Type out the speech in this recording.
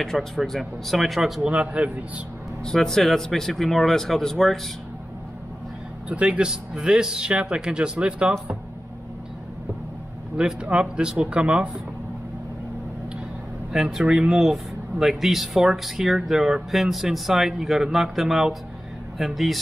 Trucks, for example. Semi-trucks will not have these. So that's it. That's basically more or less how this works. To take this shaft, I can just lift off, lift up, this will come off. And to remove like these forks here, there are pins inside, you got to knock them out, and these